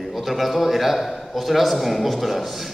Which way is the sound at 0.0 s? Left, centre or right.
Centre.